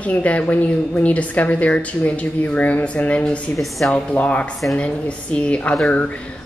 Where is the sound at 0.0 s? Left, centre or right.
Left.